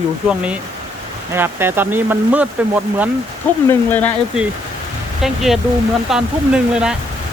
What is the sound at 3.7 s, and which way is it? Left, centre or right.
Speech, centre.